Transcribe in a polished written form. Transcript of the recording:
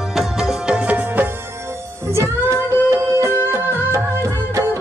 जाने।